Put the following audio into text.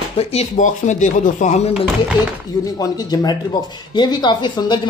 तो इस बॉक्स में देखो दोस्तों हमें मिलती है एक यूनिकॉर्न की ज्योमेट्री बॉक्स। ये भी काफी सुंदर।